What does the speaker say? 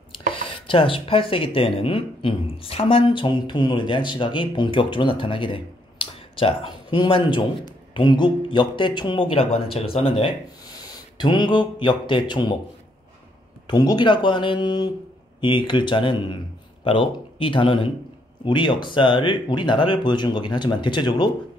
자, 18세기 때에는 삼한 정통론에 대한 시각이 본격적으로 나타나게 돼. 자, 홍만종 동국 역대 총목이라고 하는 책을 썼는데, 동국 역대 총목, 동국이라고 하는 이 글자는 바로 이 단어는 우리 역사를, 우리나라를 보여주는 거긴 하지만 대체적으로